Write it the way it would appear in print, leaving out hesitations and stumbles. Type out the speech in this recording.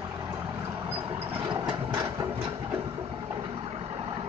(no speech)